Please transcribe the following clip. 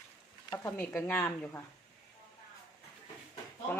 ผักขมิ้นก็งามอยู่ค่ะ